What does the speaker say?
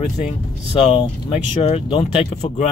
Everything. So make sure, don't take it for granted.